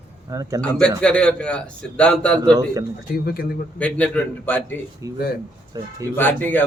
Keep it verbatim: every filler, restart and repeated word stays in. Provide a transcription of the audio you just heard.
అంబేద్కర్ యొక్క సిద్ధాంతాలతోటి పెట్టినటువంటి పార్టీ. ఈ పార్టీకి.